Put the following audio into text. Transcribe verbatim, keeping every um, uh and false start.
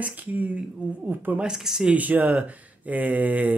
Que, o, o- por mais que seja é,